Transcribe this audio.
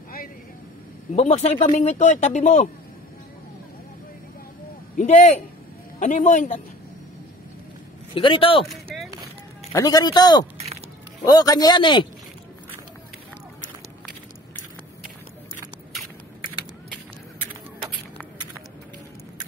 Bumagsak yung pamingwit ko, tabi mo. Hindi. Ano mo? Halika rito. Halika rito. Oh, kanya yan eh.